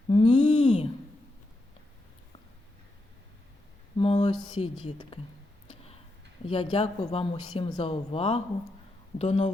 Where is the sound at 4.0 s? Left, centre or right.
Left.